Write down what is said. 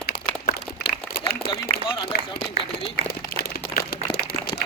M Kavinkumar, under 17 category.